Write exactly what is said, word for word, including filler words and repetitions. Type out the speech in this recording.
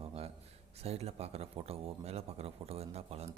சைடில் பார்க்குற ஃபோட்டோவோ மேலே பார்க்குற ஃபோட்டோவோ இருந்தால் பலன்.